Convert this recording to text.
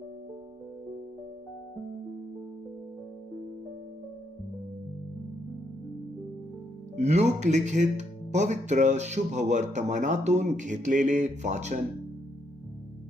Look लिखित पवित्र शुभवर्तमानातून घेतलेले वाचन.